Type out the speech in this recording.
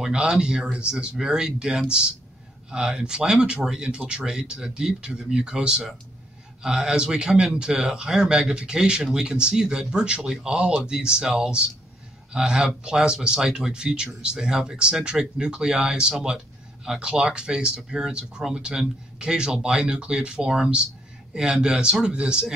Going on here is this very dense inflammatory infiltrate deep to the mucosa. As we come into higher magnification, we can see that virtually all of these cells have plasmacytoid features. They have eccentric nuclei, somewhat clock-faced appearance of chromatin, occasional binucleate forms, and sort of this